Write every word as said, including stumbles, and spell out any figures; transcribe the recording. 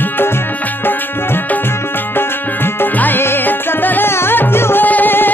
आए चंद्र।